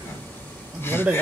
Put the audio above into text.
ಎರಡು.